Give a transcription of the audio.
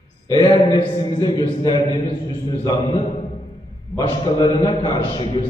Eğer nefsimize gösterdiğimiz hüsnü zannı başkalarına karşı